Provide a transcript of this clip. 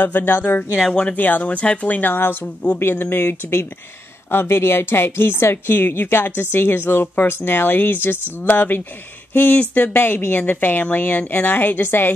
Of another, you know, one of the other ones. Hopefully Nyles will be in the mood to be videotaped. He's so cute. You've got to see his little personality. He's just loving. He's the baby in the family, and I hate to say it,